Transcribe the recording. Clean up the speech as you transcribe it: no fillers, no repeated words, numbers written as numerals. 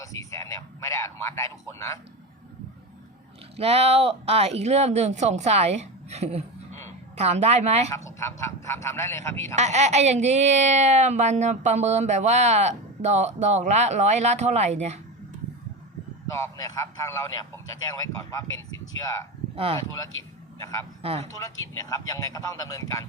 400,000เนี่ยไม่ได้อนุมัติได้ทุกคนนะ แล้วอีกเรื่องหนึ่งสงสัย อืม ถามได้ไหม ครับผมถามได้เลยครับพี่ถาม ไอ้อย่างนี้มันประเมินแบบว่าดอกละร้อยละเท่าไหร่เนี่ย ดอกเนี่ยครับทางเราเนี่ยผมจะแจ้งไว้ก่อนว่าเป็นสินเชื่อ อ่า เพื่อธุรกิจนะครับ อ่า ซึ่งธุรกิจเนี่ยครับยังไงก็ต้องดำเนินการ